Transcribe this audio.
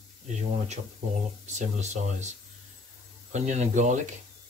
As you want to chop them all up similar size. Onion and garlic.